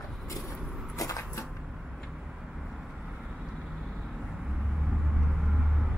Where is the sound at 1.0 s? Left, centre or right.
Left.